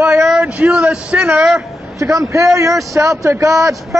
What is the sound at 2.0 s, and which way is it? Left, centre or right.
A man's voice, right.